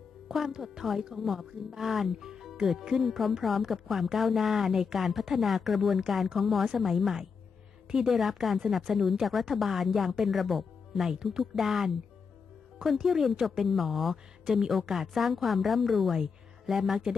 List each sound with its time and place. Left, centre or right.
0.3 s a woman's voice: centre